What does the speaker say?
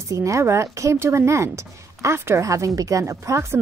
Era came to an end after having begun approximately.